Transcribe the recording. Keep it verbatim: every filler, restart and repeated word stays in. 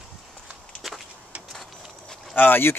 Uh, you